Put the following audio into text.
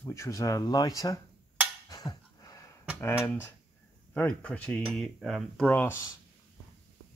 Which was a lighter and very pretty brass.